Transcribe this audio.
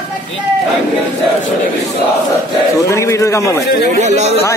സുഹൃത്തിനിക്ക് video എടുക്കാൻ പറഞ്ഞേ.